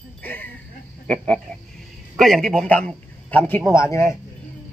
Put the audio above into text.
ก็อย่างที่ผมทำคลิปเมื่อวานใช่ไหม